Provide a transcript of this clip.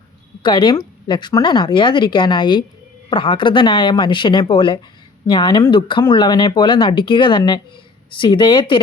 ഇക്കാര്യം ലക്ഷ്മണൻ അറിയാതിരിക്കാനായി പ്രാകൃതനായ മനുഷ്യനെ പോലെ ഞാനും ദുഃഖമുള്ളവനെ പോലെ നടിക്കുക തന്നെ. സീതയെ.